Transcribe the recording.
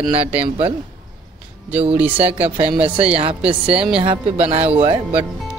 Jagannath temple जो उड़ीसा का famous है, यहाँ पे सेम यहाँ पे बनाया हुआ है, बट।